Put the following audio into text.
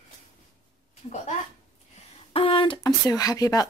I got that. And I'm so happy about